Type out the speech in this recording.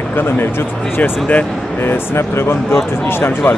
Ekranı mevcut. İçerisinde Snapdragon 400 işlemci var.